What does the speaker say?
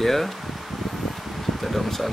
Dia. Tak ada masalah.